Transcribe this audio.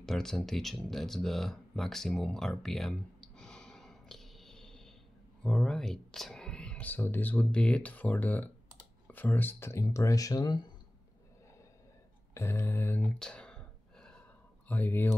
Percentage, and that's the maximum RPM. Alright, so this would be it for the first impression, and I will